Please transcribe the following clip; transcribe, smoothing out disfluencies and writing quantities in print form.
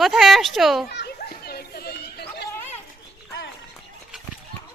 কোথায় আসছো?